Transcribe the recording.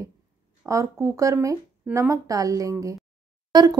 और कुकर में नमक डाल लेंगे। कुकर को।